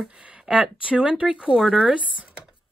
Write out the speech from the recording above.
At 2 3/4.